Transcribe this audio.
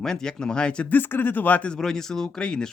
Момент, як намагаються дискредитувати Збройні Сили України.